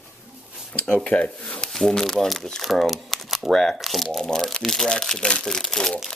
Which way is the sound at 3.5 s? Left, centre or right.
Centre.